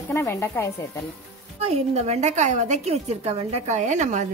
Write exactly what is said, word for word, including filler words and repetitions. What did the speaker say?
வெண்டைக்காயை சேர்த்தலாம். இந்த வெண்டைக்காயை வதக்கி வச்சிருக்க வெண்டைக்காயை நம்ம.